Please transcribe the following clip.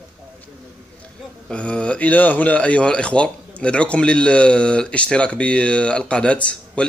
إلى هنا أيها الإخوة، ندعوكم للاشتراك بالقناة.